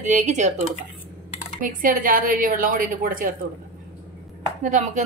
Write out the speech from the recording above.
ഇതിലേക്ക് ചേർത്ത് കൊടുക്കാം. മിക്സിയുടെ ജാറ് കഴുകിയ വെള്ളം കൂടി ഇതിന്റെ കൂടെ ചേർത്ത് കൊടുക്കാം. എന്നിട്ട് നമുക്ക്